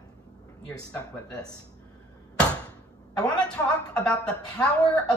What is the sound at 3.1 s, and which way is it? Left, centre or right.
Speech, centre.